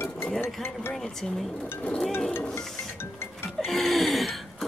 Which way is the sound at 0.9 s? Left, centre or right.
Centre.